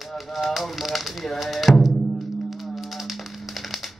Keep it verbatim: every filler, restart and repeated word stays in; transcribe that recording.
ఓం.